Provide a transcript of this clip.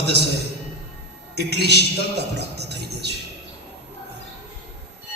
હશે એટલી શીતળતા પ્રાપ્ત થઈ જશે.